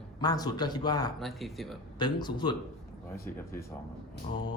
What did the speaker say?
มากสุดก็คิดว่า 140ครับ ตึงสูงสุด 104กับ42ครับ อ๋อ